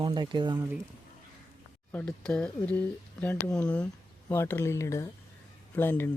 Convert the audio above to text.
Contact ചെയ്താൽ മതി. അടുത്ത ഒരു 2-3 വാട്ടർ ലില്ലിയുടെ പ്ലാന്റ് ഉണ്ട്.